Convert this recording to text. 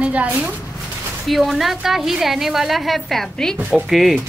जा रही हूँ, फियोना का ही रहने वाला है फैब्रिक। ओके।